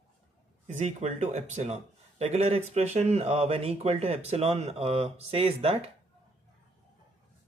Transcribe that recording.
Is equal to epsilon. Regular expression when equal to epsilon says that.